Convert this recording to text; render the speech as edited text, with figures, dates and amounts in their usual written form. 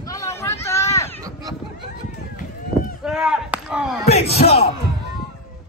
Big chop.